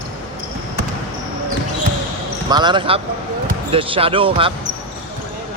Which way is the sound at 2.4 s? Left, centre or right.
Centre.